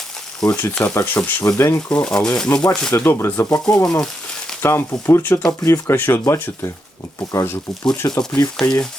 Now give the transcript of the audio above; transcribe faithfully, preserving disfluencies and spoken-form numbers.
Хочеться так, щоб швиденько, але, ну, бачите, добре запаковано. Там пупирчата плівка, що от бачите? От покажу, пупирчата плівка є.